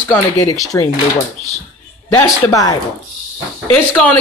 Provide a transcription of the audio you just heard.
Going to get extremely worse. That's the Bible. It's going to